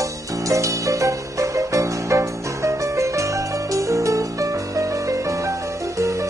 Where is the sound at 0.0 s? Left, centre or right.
Right.